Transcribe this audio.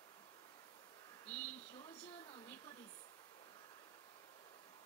いい表情の猫です。